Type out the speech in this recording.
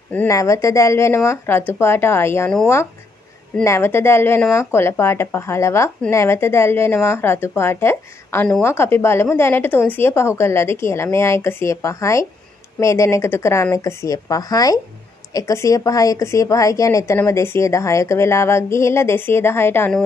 නැවත දැල්වෙනවා රතු පාට ආයි 90ක්. නැවත දැල්වෙනවා කොළ පාට 15ක්. නැවත දැල්වෙනවා රතු පාට 90ක්. අපි බලමු දැනට 300 පහු කළාද කියලා. මෙයා 105යි. මේ දෙන්න එකතු කරාම 105යි. 105යි 105යි කියන්නේ එතනම 210ක වෙලාවක් ගිහිල්ලා 210ට 90.